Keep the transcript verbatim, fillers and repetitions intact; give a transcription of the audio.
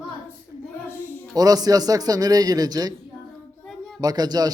Orası yasaksa nereye gelecek? Bakacağı.